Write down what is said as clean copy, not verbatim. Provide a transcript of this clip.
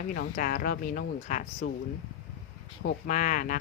พี่น้องจ๋ารอบนี้น้องหวึงค่ะ0 6มานะ